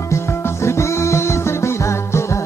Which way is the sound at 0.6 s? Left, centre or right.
Left.